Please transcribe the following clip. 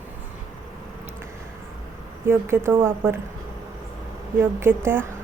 योग्य तो वापर योग्य त्या.